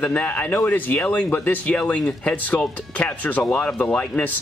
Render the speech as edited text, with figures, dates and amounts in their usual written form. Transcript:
Than that, I know it is yelling, but this yelling head sculpt captures a lot of the likeness.